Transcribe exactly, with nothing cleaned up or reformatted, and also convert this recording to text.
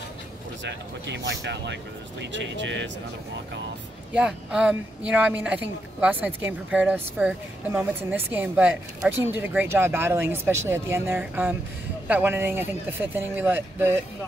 What is that? A game like that, like where there's lead changes, another walk-off? Yeah, um, you know, I mean, I think last night's game prepared us for the moments in this game, but our team did a great job battling, especially at the end there. Um, that one inning, I think the fifth inning, we let the